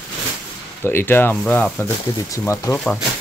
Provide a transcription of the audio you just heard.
তো এটা আমরা আপনাদেরকে দিচ্ছি মাত্র।